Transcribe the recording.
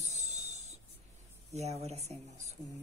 Y ahora hacemos un